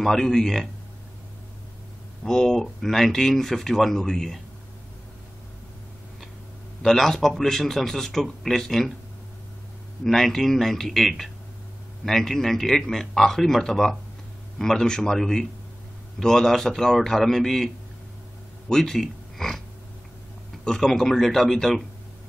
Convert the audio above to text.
शुमारी हुई है, वो 1951 में हुई है। The last population census took place in 1998। 1998 में आखिरी मरतबा मरदमशुमारी हुई। 2017 और 18 में भी हुई थी, उसका मुकम्मल डेटा अभी तक।